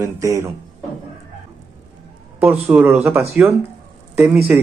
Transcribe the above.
Entero. Por su dolorosa pasión, ten misericordia.